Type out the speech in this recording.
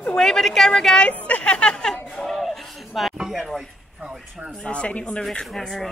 Wave at the camera, guys. Bye. We zijn nu onderweg naar